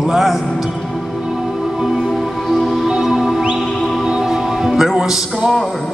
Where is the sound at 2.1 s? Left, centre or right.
Centre.